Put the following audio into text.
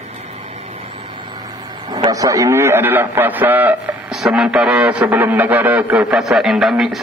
Fasa ini adalah fasa sementara sebelum negara ke fasa endemik.